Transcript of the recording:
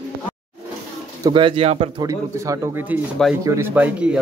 तो गाइस यहाँ पर थोड़ी बहुत साट हो गई थी इस बाइक की और इस बाइक की।